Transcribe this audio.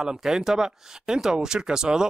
Caalamka intaba inta uu shirka socdo.